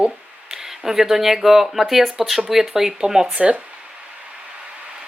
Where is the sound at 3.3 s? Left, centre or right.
Right.